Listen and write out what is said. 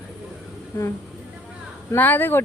నాది.